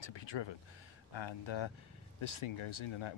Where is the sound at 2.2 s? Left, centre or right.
Left.